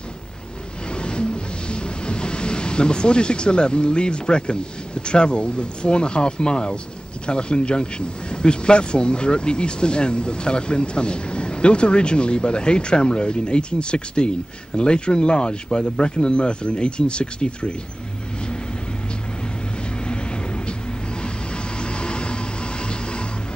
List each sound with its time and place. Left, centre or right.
1.0 s speech: left
22.0 s vehicle: left